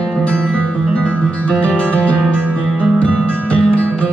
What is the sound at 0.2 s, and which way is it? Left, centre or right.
Music, left.